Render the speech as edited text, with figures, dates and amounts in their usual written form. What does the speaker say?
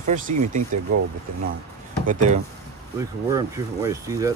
First see you think they're gold, but they're not. But they're... We can wear them two different ways. See that?